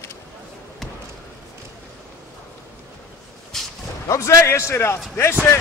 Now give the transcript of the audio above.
Dobrze, jeszcze raz. Jeszcze.